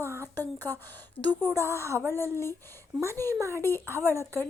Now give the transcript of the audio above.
ಆತಂಕ ದುಗುಡ ಅವಳಲ್ಲಿ ಮನೆ ಮಾಡಿ ಅವಳ.